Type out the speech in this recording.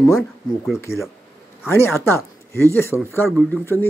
मन मोकळं केलं. आणि आता हे जे संस्कार बिल्डिंगचं मी.